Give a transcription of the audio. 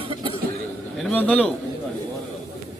800.